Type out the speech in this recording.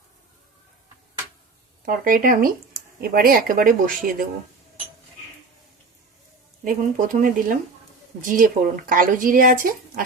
তরকারিটা আমি এবারে একেবারে বসিয়ে দেব। দেখুন, প্রথমে দিলাম জিরে ফোড়ন, কালো জিরে আছে আর।